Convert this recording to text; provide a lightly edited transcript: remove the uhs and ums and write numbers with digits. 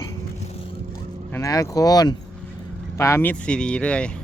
นะทุกคน ปลามิดสีดีเลย